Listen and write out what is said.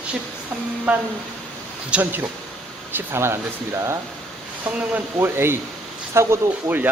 13만 9천 킬로, 14만 안 됐습니다. 성능은 all A, 사고도 all.